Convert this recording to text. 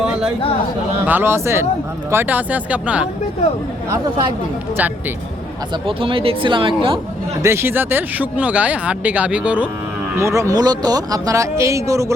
ভালো আছেন? কয়টা আছে আজকে আপনার? চারটে। আচ্ছা, প্রথমেই দেখছিলাম একটা দেশি জাতের শুকনো গায়ে হাড্ডি গাভী গরু। মূলত আপনারা এই গরুগুলো।